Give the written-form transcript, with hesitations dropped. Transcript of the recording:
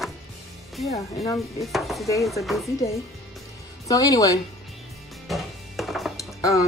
Yeah, and today is a busy day. So anyway,